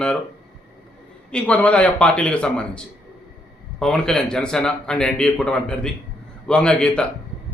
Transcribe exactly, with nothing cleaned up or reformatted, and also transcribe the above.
ఇంకొంతమంది ఆయా పార్టీలకు సంబంధించి పవన్ కళ్యాణ్ జనసేన అండ్ ఎన్డీఏ కూటమి అభ్యర్థి, వంగ గీత.